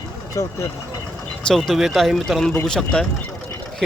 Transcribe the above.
चौथे. चौथं वेत आहे मित्रांनो, बघू शकताय. हे.